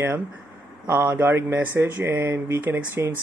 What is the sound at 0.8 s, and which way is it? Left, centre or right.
Speech, right.